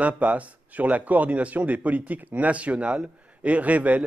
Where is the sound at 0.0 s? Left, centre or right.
Right.